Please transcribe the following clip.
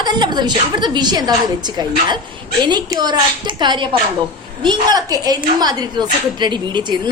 അതല്ല ഇവിടുത്തെ വിഷയം. ഇവിടുത്തെ വിഷയം എന്താണെന്ന് വെച്ച് കഴിഞ്ഞാൽ എനിക്ക് ഒരൊറ്റ കാര്യം പറയുള്ളൂ, നിങ്ങളൊക്കെ എമ്മാതിരി ഡ്രസ്സൊക്കെ ഇട്ടിട്ട് വീഡിയോ ചെയ്ത്.